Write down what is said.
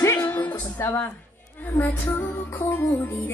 Nsaba. Amatukubuulire.